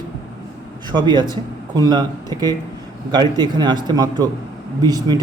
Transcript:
সবই আছে। খুলনা থেকে গাড়িতে এখানে আসতে মাত্র 20 মিনিট।